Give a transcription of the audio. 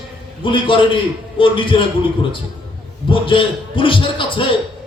গুলি করেনি, ও নিজেরা গুলি করেছে। যে পুলিশের কাছে।